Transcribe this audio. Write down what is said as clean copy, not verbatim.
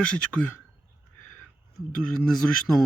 Кришечкою. В дуже незручному.